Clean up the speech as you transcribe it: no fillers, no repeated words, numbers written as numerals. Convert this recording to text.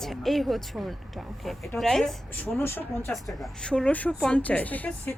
এই হচ্ছে ওড়নাটা। ওকে, এটা হচ্ছে 1650 টাকা। 1650। থেকে।